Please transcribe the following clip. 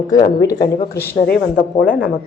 நம்ம வீட்டுக்கு கண்டிப்பாக கிருஷ்ணரே வந்த போல் நமக்கு.